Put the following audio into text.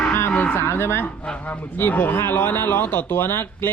53,000ใช่ไหม 26,500นะร้องต่อตัวนะ